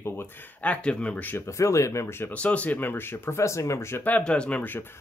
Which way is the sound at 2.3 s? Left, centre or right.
Centre.